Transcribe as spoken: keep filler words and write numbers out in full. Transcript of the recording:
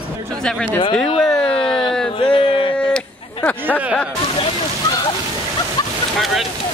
Who's ever this? He wins! Hey! Yeah. All right, ready?